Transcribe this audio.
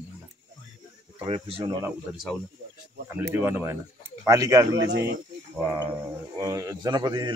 तपाईँ खुसी हुनु होला, उता रिसाउनु, हामीले त्यो गर्नु भएन। पालिकाले चाहिँ जनप्रतिनिधि।